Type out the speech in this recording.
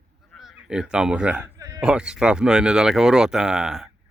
І там уже от штрафної недалеко ворота.